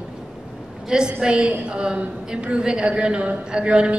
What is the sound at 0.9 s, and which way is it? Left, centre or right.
A woman's voice, centre.